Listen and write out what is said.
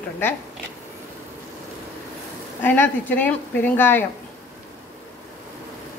ഉണ്ട്. അതിനകത്ത് ഇച്ചിരിയും പെരുങ്കായം.